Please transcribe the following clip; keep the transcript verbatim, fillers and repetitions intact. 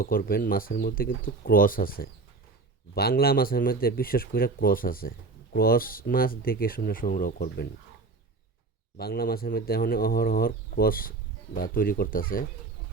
করবেন। মাছের মধ্যে কিন্তু ক্রস আছে, বাংলা মাছের মধ্যে বিশেষ করে ক্রস আছে। ক্রস মাছ দেখে শুনে সংগ্রহ করবেন। বাংলা মাছের মধ্যে এখন অহরহর ক্রস বা তৈরি করতেছে।